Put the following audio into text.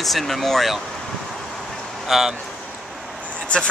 Memorial. It's a